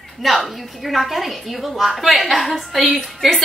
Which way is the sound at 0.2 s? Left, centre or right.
Centre.